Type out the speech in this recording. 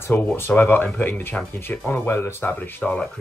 At all whatsoever in putting the championship on a well-established star like